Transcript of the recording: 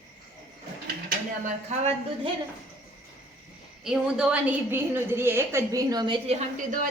અને અમારે ખાવાનું દૂધ હે ને, એ હું દોવાની એ ભીનું જ રીએ, એક જ ભીનું. અમે એટલી હામટી દોવા.